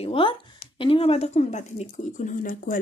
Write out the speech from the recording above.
حوار يعني مع بعضكم البعض، يعني يكون هناك.